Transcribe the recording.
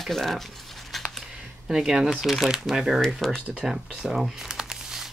Look at that. And again, this was like my very first attempt, so.